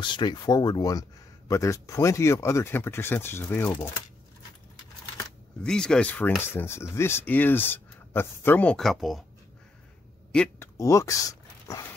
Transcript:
Straightforward one, but there's plenty of other temperature sensors available. These guys, for instance, this is a thermocouple. It looks